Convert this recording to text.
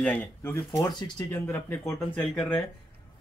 जाएंगे, जो कि 460 के अंदर अपने कॉटन सेल कर रहे हैं।